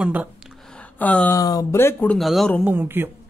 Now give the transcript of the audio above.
பண்ணுறேன். பிரேக் கொடுங்க, அதுதான் ரொம்ப முக்கியம்.